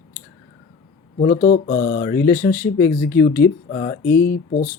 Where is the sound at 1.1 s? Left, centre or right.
Left.